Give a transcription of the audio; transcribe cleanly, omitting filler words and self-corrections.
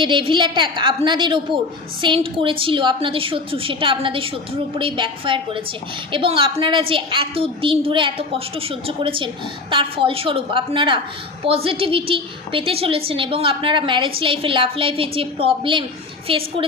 Devil attack আপনাদের ওপর send করেছিল আপনাদের শত্রু, সেটা আপনাদের শত্রুর ওপরেই ব্যাকফায়ার করেছে এবং আপনারা যে এত দিন ধরে এত কষ্ট সহ্য করেছেন, তার ফলস্বরূপ আপনারা পজিটিভিটি পেতে চলেছেন এবং আপনারা ম্যারেজ লাইফে, লাভ লাইফে যে প্রবলেম ফেস করে।